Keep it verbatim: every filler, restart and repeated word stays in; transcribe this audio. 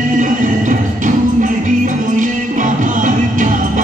तू नहीं तो ये बहार क्या।